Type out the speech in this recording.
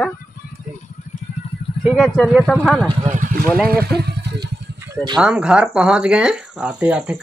ठीक है, चलिए तब, है ना, बोलेंगे फिर। हम घर पहुंच गए, आते आते।